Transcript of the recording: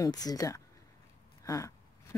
植的啊。